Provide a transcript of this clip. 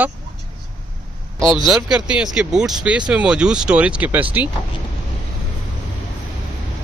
Observe करते हैं इसके बूट स्पेस में मौजूद स्टोरेज कैपेसिटी।